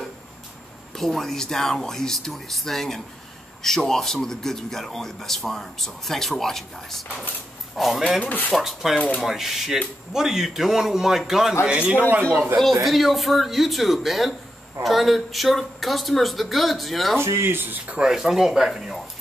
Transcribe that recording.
Pull one of these down while he's doing his thing and show off some of the goods we got at Only the Best Firearms. So thanks for watching, guys. Oh man, who the fuck's playing with my shit? What are you doing with my gun, man? You know I love that a little video for YouTube, man. Oh. Trying to show the customers the goods, you know? Jesus Christ, I'm going back in the office.